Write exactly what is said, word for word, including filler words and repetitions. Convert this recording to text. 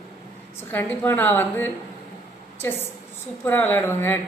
So கண்டிப்பாக நான் வந்து செஸ் சூப்பராக விளையாடுவேங்க.